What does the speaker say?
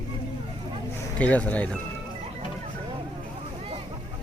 ঠিক আছে, রাই দাও।